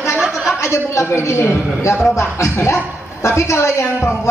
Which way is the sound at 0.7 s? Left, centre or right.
Left.